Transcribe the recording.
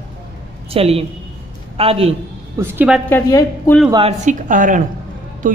चलिए आगे, उसके बाद क्या दिया है, कुल वार्षिक आहरण। तो